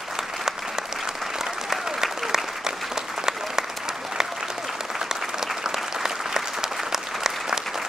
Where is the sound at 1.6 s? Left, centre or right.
Centre.